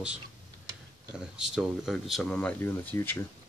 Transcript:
Still something I might do in the future.